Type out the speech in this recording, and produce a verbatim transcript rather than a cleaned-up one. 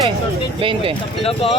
twenty. Hello po.